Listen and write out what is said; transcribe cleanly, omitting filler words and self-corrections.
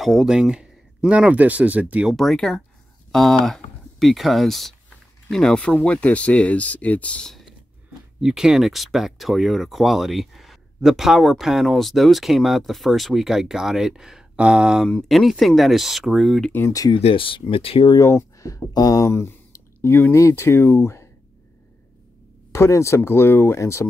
Holding. None of this is a deal breaker because, you know, for what this is, you can't expect Toyota quality. The power panels, those came out the first week I got it. Anything that is screwed into this material, you need to put in some glue and some